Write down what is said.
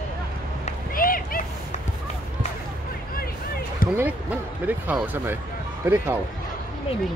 มันไม่ได้เข่าใช่ไหมไม่ได้เข่า ไม่รู้.